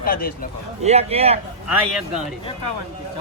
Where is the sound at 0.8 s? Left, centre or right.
Centre.